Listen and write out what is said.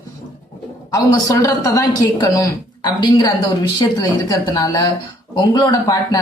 அவங்க சொல்றதான் கேட்கணும் அப்படிங்கிற அந்த ஒரு விஷயத்துல இருக்கிறதுனால உங்களோட பார்ட்னர்.